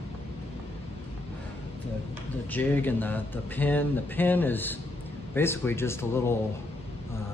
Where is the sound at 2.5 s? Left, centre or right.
Centre.